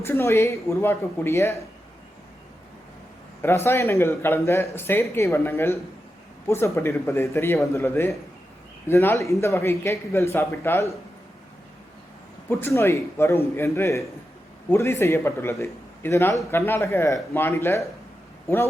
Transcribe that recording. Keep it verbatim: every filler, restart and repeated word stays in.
புற்றுநோயை உருவாக்கக்கூடிய ரசாயனங்கள் கலந்த செயற்கை வண்ணங்கள் பூசப்பட்டிருப்பது தெரிய வந்துள்ளது. இதனால் இந்த வகை கேக்குகள் சாப்பிட்டால் புற்றுநோய் வரும் என்று உறுதி செய்யப்பட்டுள்ளது. இதனால் கர்நாடக மாநில உணவு.